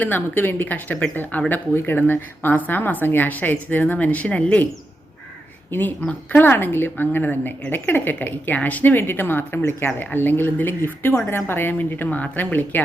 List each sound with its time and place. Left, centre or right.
0.0 s speech: left
5.7 s speech: left